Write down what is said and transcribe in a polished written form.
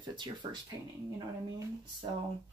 If it's your first painting, you know what I mean? So.